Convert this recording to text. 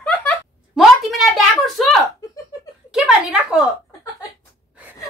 म तिमीलाई बिहा गर्छु के भनिरहेको?